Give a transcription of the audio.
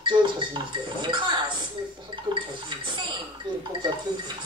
저 자신 있어요. Class. 클래스 학급 자신 있어요. Same. Same 똑같은.